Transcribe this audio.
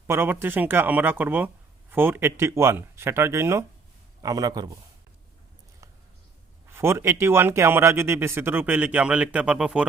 পরবর্তী সংখ্যা আমরা করব 481, সেটার জন্য আমরা করব 481কে আমরা যদি বিস্তৃত রূপে লিখি, আমরা লিখতে পারবো 4।